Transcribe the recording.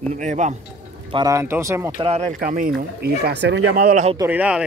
Vamos, para entonces mostrar el camino y para hacer un llamado a las autoridades.